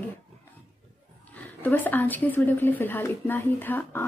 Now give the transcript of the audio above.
तो बस आज के इस वीडियो के लिए फ़िलहाल इतना ही था।